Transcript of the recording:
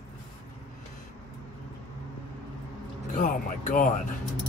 Oh my god.